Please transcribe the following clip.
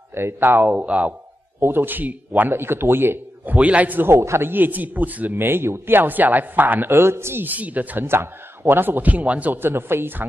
到欧洲去玩了一个多月，回来之后，他的业绩不止没有掉下来，反而继续的成长。我那时候我听完之后，真的非常。